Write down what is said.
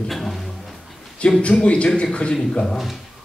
많아요. 지금 중국이 저렇게 커지니까.